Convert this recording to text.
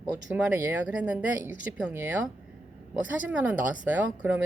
뭐 주말에 예약을 했는데 60평이에요. 뭐 40만 원 나왔어요. 그러면.